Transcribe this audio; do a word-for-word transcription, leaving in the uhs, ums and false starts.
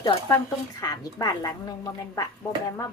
จอดฝั่งตรงข้ามอีกบ้านหลังหนึ่งบ่แม่นบะบ่แม่นมา